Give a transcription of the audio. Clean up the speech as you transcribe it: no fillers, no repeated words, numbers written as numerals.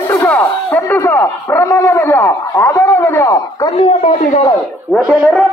பிரமாதவதியா அபரவதியா கன்னியமாட்டி காலை.